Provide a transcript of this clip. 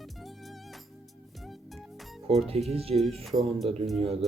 Portekizceyi şu anda dünyada.